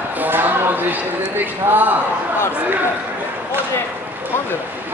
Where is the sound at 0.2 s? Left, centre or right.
Right.